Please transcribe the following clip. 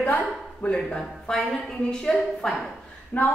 Gun, bullet gun, final, initial, final. Now.